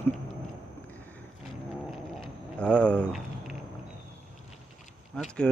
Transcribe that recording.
Uh-oh. That's good.